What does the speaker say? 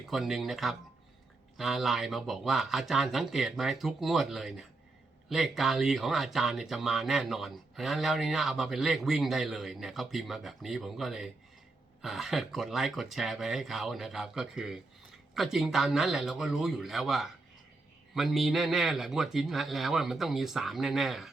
คนหนึ่งนะครับ ไลน์มาบอกว่าอาจารย์สังเกตไหมทุกงวดเลยเนี่ย เลขกาลีของอาจารย์เนี่ยจะมาแน่นอนเพราะฉะนั้นแล้วนี่นะเอามาเป็นเลขวิ่งได้เลยเนี่ยเขาพิมพ์มาแบบนี้ผมก็เลย กดไลค์กดแชร์ไปให้เขานะครับ ก็คือ ก็จริงตามนั้นแหละเราก็รู้อยู่แล้วว่า มันมีแน่ๆแหละงวดที่แล้วว่ามันต้องมี3แน่ๆ